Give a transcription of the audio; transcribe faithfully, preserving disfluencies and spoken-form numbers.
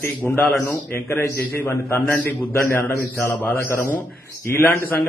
గుండాలను encourage చేసి వాడిని తన్నండి గుద్దండి అనడం ఇది చాలా బాధాకరము. ఇలాంటి సంఘ.